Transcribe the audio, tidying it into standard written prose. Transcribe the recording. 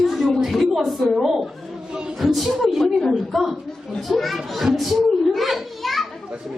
주려고 데리고 왔어요. 그 친구 이름이 뭘까? 뭐지? 그 친구 이름은?